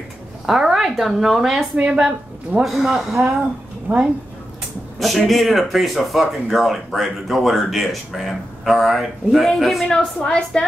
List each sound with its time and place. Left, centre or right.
0.5 s a woman's voice: centre
3.9 s speech: right
4.9 s speech: centre
9.9 s a woman's voice: centre